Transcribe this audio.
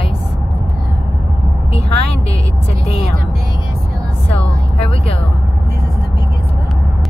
Guys, behind it, it's a dam. So here we go. This is the biggest one.